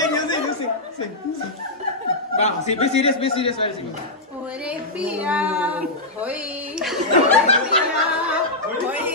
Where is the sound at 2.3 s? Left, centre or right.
Centre.